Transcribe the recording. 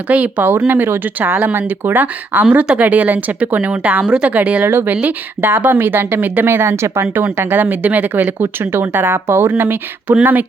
ఈ పౌర్ణమి రోజు చాలా మంది కూడా అమృత గడియలు అని చెప్పి కొన్ని ఉంటాయి. అమృత గడియలలో వెళ్ళి డాబా మీద అంటే మిద్దె మీద అని చెప్పి అంటూ ఉంటాం కదా, మిద్దె మీదకి వెళ్ళి కూర్చుంటూ ఉంటారు. ఆ పౌర్ణమి పున్నమి.